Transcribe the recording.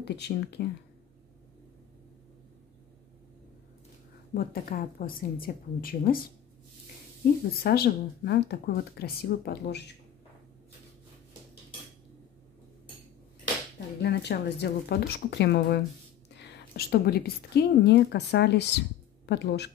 Тычинки. Вот такая пуансеттия получилась. И высаживаю на такую вот красивую подложечку. Так, для начала сделаю подушку кремовую, чтобы лепестки не касались подложки.